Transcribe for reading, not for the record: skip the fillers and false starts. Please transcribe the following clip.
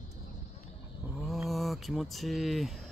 うわー、気持ちいい。